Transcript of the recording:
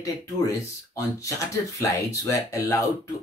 Tourists on chartered flights were allowed to